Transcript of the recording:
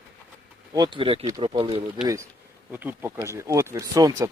Отвір, який пропалило, дивись, отут покажи. Отвір, сонце.